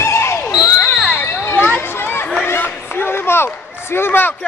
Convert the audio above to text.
Seal him out. Seal him out.